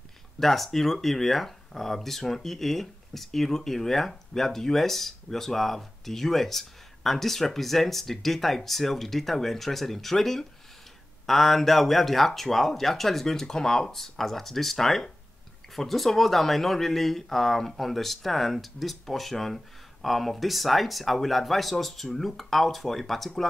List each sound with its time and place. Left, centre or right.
0.4 s speech: centre